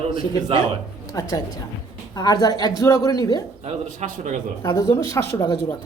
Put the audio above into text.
সেক্ষেত্রে আচ্ছা আচ্ছা। আর যারা এক জোড়া করে নিবে তাদের জন্য 700 টাকা জোড়া। তাদের জন্য 700 টাকা জোড়া।